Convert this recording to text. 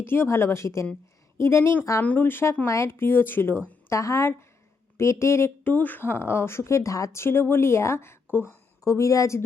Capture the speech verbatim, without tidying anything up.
ভালোবাসিতেন। ইদানীং আমরুল শাক মায়ের প্রিয় ছিল। তাহার পেটের একটু অসুখের ধাত ছিল বলিয়া কবিরাজ।